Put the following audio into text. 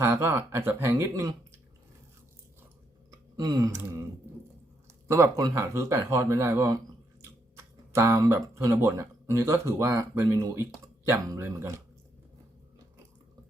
คาก็อาจจะแพงนิดนึง สำหรับคนหาซื้อไก่ทอดไม่ได้ก็ตามแบบชนบทอ่ะอันนี้ก็ถือว่าเป็นเมนูอีกแจ่มเลยเหมือนกัน